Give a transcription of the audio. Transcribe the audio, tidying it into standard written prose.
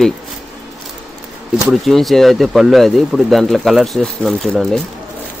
ఇప్పుడు చూపించేది అయితే పళ్ళు అది. ఇప్పుడు దాంట్లో కలర్స్ చేస్తున్నాం చూడండి.